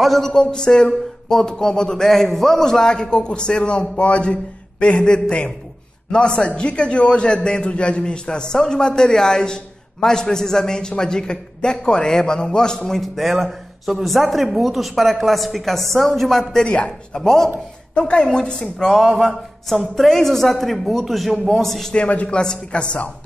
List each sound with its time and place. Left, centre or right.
0.0 s speech: centre
0.3 s a man's voice: centre
16.5 s a man's voice: left
17.1 s a man's voice: centre
17.9 s a man's voice: left
18.9 s a sound: centre
19.7 s a man's voice: centre
21.9 s a man's voice: left